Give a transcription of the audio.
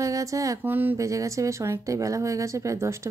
হয়ে গেছে, এখন বেজে গেছে বেশ অনেকটাই বেলা হয়ে গেছে, প্রায় 10টা।